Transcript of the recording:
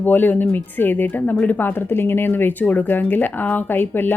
ഇതുപോലെ ഒന്ന് മിക്സ് ചെയ്തിട്ട് നമ്മളൊരു പാത്രത്തിൽ ഇങ്ങനെ ഒന്ന് വെച്ച് കൊടുക്കുകയെങ്കിൽ ആ കയ്പ്പെല്ലാം.